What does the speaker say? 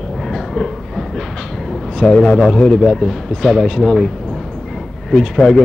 So, you know, I'd heard about the Salvation Army bridge program.